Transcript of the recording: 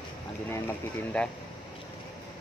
Hindi na yan magtitinda.